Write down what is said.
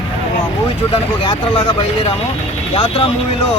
Movie చూడడానికి ఒక యాత్రలాగా బయలుదేరాము. యాత్ర మూవీలో.